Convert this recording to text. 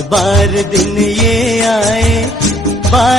बार दिन ये आए।